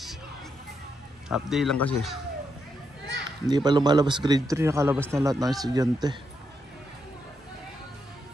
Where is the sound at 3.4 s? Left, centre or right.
Centre.